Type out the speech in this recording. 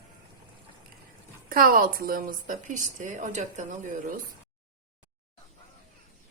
Kahvaltılığımız da pişti. Ocaktan alıyoruz.